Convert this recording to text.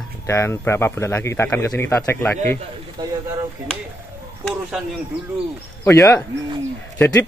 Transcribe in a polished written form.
Dan berapa bulan lagi kita akan kesini, kita cek lagi. Kayak taruh gini kurusan yang dulu. Oh ya. Jadi